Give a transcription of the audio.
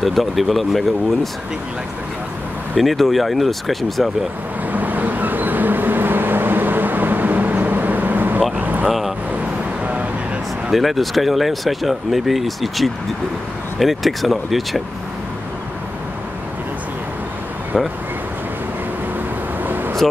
The dog developed maggot wounds. I think he likes the grass. You need to scratch himself, yeah. Oh, Okay, that's they like to scratch, let him scratch. Maybe it's itchy. Any ticks or not? Do you check? Didn't see it. Huh? So.